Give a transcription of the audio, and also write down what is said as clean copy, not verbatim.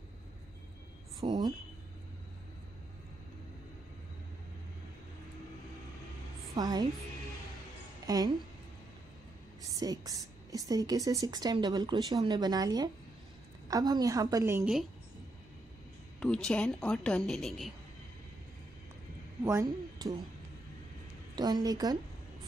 4 5 and 6। इस तरीके से 6 time double crochet हमने बना लिया। अब हम यहाँ पर लेंगे 2 चैन और टर्न ले लेंगे, 1 2, टर्न लेकर।